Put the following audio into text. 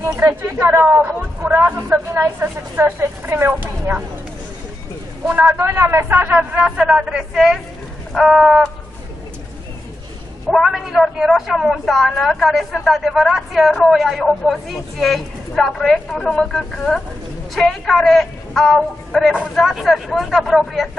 Dintre cei care au avut curajul să vină aici să-și exprime opinia. Un al doilea mesaj aș vrea să-l adresez oamenilor din Roșia Montană, care sunt adevărați eroi ai opoziției la proiectul RMCC, cei care au refuzat să-și vândă proprietăți.